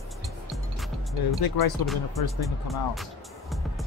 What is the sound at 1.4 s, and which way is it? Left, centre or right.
Speech, left.